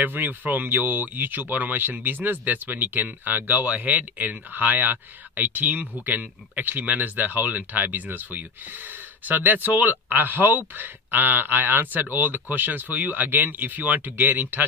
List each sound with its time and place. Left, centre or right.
0.0 s speech: right